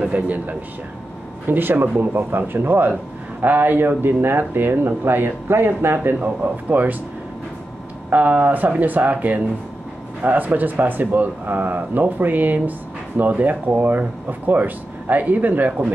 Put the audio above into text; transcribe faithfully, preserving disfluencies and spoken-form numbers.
Na ganyan lang siya. Hindi siya magmumukhang function hall. Ayaw din natin ng client, client natin, of, of course, uh, sabi niya sa akin, uh, as much as possible, uh, no frames, no decor, of course. I even recommend.